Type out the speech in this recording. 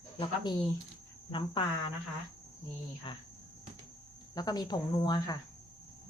แล้วก็มี น้ำปลานะคะ นี่ค่ะ แล้วก็มีผงนัวค่ะ